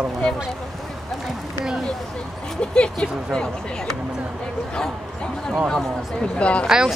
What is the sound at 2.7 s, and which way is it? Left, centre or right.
Speech, centre.